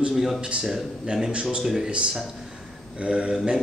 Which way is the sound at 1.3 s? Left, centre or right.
Right.